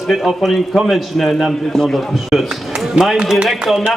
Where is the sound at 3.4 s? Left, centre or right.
Centre.